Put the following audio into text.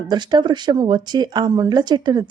దుష్టవృక్షము వచ్చి ఆ ముండ్ల చెట్టును.